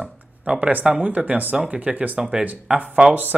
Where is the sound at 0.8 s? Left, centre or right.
Right.